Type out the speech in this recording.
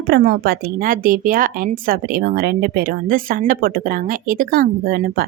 அப்புறமா பார்த்தீங்கன்னா திவ்யா அண்ட் சபரி இவங்க ரெண்டு பேரும் வந்து சண்டை போட்டுக்கிறாங்க. எதுக்காங்கன்னு.